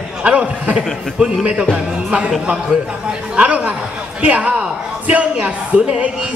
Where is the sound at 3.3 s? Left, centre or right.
Right.